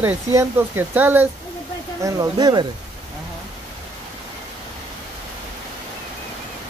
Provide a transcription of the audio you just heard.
300 quetzales en los víveres. Ajá.